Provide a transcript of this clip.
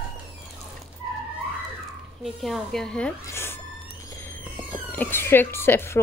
ये क्या आ गया है, एक्सट्रैक्ट।